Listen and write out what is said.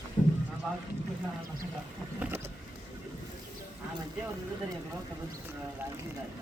మంచిగా.